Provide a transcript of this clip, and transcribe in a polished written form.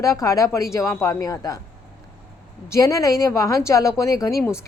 ખાડા પડી જવા પામ્યા હતા, જેને લઈને વાહન ચાલકોને ઘણી મુશ્કેલી.